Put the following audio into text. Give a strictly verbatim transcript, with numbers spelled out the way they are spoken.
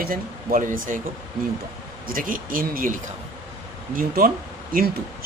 জানি বলের এসআই একক নিউটন, যেটাকে এন দিয়ে লেখা হয়, নিউটন ইন্টু।